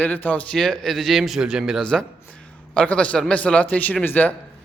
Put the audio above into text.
Tavsiye edeceğimi söyleyeceğim birazdan. Arkadaşlar, mesela teşhirimizde